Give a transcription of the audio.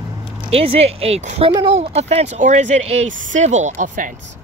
Is it a criminal offense or is it a civil offense?